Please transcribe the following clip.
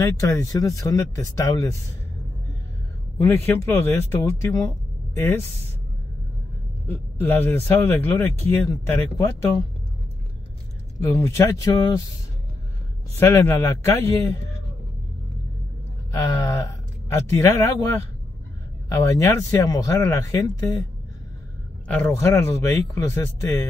Hay tradiciones que son detestables. Un ejemplo de esto último es la del Sábado de Gloria aquí en Tarecuato. Los muchachos salen a la calle a tirar agua, a bañarse, a mojar a la gente, a arrojar a los vehículos.